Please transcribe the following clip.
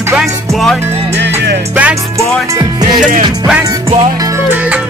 Banks boy, Banks boy, j'ai mis du Banks boy.